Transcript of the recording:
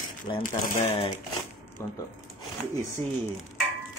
Planter bag untuk diisi.